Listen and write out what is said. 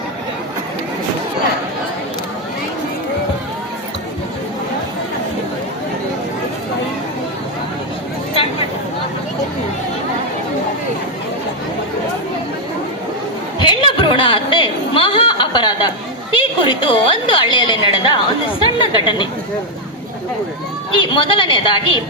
ಹೆಣ್ಣು ಭ್ರೂಣ ಹತ್ಯೆ ಮಹಾ ಅಪರಾಧ. ಈ ಕುರಿತು ಒಂದು ಹಳ್ಳಿಯಲ್ಲಿ ನಡೆದ ಒಂದು ಸಣ್ಣ ಘಟನೆ. ಈ ಮೊದಲನೇದಾಗಿ.